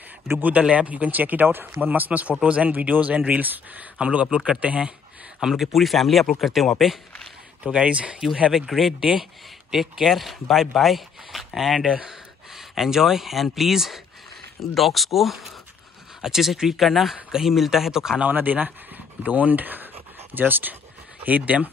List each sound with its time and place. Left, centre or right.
0.6 s speech: right
5.4 s speech: centre
7.6 s speech: right
8.6 s speech: centre
18.3 s speech: right
21.2 s speech: right